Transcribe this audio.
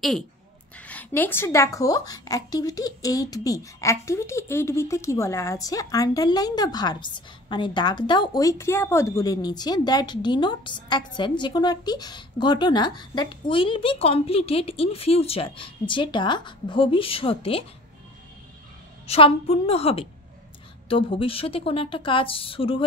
A. Next দেখো, activity 8B। Activity 8 বিতে কি বলা আছে? Underline the verbs, মানে দাগ দাও ওই ক্রিয়াপদগুলির নিচে, that denotes action, যে কোনো একটি ঘটনা, that will be completed in future, যেটা ভবিষ্যতে সম্পূর্ণ হবে। তো ভবিষ্যতে কোনো একটা কাজ শুরু।